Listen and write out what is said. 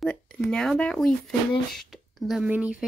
Now that we finished the minifigure.